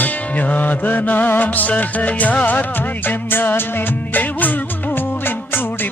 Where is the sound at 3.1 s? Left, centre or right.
Left.